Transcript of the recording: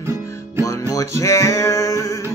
One more chair.